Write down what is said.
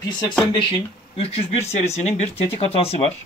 P85'in 301 serisinin bir tetik hatası var.